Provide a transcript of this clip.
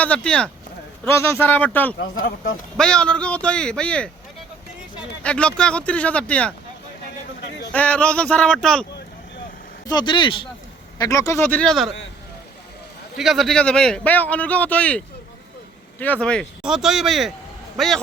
হাজার টিয়া। রজন সারা বটল। ভাইয়া, অনর্গ কত ভাইয়ে? 1,31,000 টিয়া। রজন সারা বটল 34, 1,34,000। ঠিক আছে, ঠিক আছে ভাই। ভাই, অনর্গ কত? ঠিক আছে ভাই। কত ভাইয়ে? ভাইয়ে।